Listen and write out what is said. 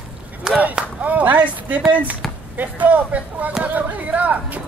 Nice defense. Pesto, pesto agad ang tira.